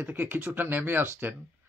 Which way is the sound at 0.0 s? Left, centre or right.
Right.